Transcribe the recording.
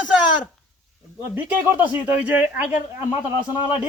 Sir. বিক্রি করতেছি তো, এই যে আগের মাথা আছে না।